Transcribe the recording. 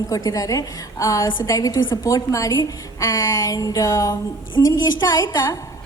ಕೊಟ್ಟಿದ್ದಾರೆ. ಸೊ ದಯವಿಟ್ಟು ಸಪೋರ್ಟ್ ಮಾಡಿ. ಆ್ಯಂಡ್ ನಿಮಗೆ ಇಷ್ಟ ಆಯಿತಾ?